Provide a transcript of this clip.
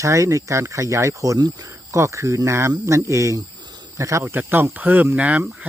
ช้ในการขยายผลก็คือน้ำนั่นเอง นะครับเราจะต้องเพิ่มน้ำให้